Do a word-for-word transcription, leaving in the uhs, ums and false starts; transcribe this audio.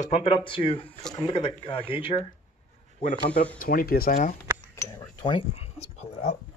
Let's pump it up to, come look at the uh, gauge here. We're gonna pump it up to twenty P S I now. Okay, we're at twenty. Let's pull it out.